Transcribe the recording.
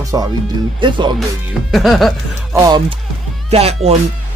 I'm sorry, dude. It's all good, you. That one.